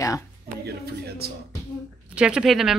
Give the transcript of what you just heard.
And you get a free head sock. Do you have to pay the